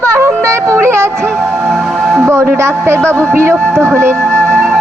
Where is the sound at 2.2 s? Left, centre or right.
Right.